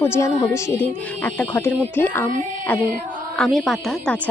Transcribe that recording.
কজিয়ানো হবে সেদিন একটা ঘটের মধ্যে আম এবং আমের পাতা, তাছাড়া।